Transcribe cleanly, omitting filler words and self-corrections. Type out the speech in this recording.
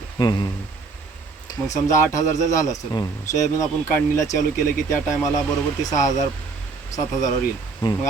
मग समजा 8,000 जर झालं असेल, सोयाबीन आपण काढणीला चालू केलं की त्या टायमाला बरोबर ते 6,000 7,000वर येईल. मग.